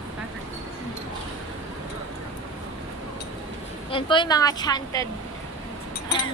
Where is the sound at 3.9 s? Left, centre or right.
Centre.